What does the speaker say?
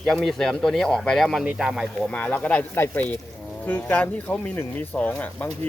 ยังมีเสริมตัวนี้ออกไปแล้วมันมีตาใหม่โผล่มาเราก็ได้ฟรี คือการที่เขามี1มี2อ่ะบางที